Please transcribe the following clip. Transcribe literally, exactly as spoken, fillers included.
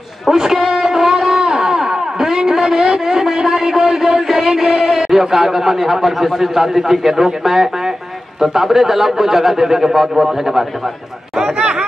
उसके द्वारा doing the match मैदानी गोल गोल करेंगे। का आगमन यहाँ पर विशिष्ट अतिथि के रूप में, तो ताबरे जलाम को जगह दे देंगे। बहुत बहुत धन्यवाद।